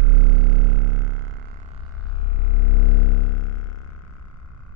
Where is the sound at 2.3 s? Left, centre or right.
Left.